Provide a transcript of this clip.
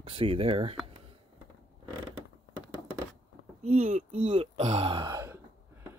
See there.